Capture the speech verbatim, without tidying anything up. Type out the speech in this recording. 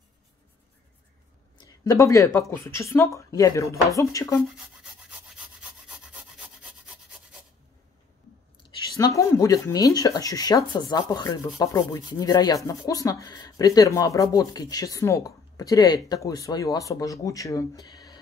Добавляю по вкусу чеснок. Я беру два зубчика. С чесноком будет меньше ощущаться запах рыбы. Попробуйте, невероятно вкусно. При термообработке чеснок потеряет такую свою особо жгучую